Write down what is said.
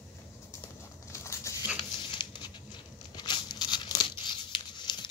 (no speech)